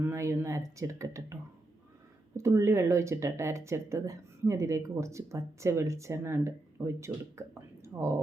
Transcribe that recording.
നന്നായി ഒന്ന് അരച്ചെടുക്കട്ടെ കേട്ടോ. തുള്ളി വെള്ളം ഒഴിച്ചിട്ടാട്ടോ അരച്ചെടുത്തത്. ഇനി അതിലേക്ക് കുറച്ച് പച്ച വെളിച്ചെണ്ണ ഉണ്ട് ഒഴിച്ചു കൊടുക്കുക.